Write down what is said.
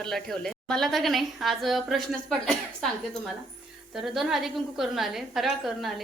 ठेवले. मला तर का नाही आज प्रश्नच पडला, सांगते तुम्हाला. तर दोन हळदी कुंकू करून आले, फराळ करून आले.